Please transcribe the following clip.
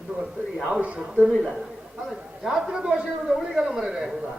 ಬರ್ತದೆ, ಯಾವ ಶಬ್ದನೂ ಇಲ್ಲ. ಅಲ್ಲ, ಜಾತಕ ದೋಷ ಇರುವುದು ಅವಳಿಗೆಲ್ಲ ಮರೆರೆ. ಹೌದಾ?